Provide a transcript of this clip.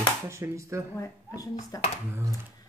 Fashionista. Ouais, fashionista.